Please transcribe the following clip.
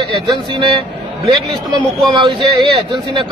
એજન્સીને black લિસ્ટમાં મૂકવામાં આવી છે, એ એજન્સીને.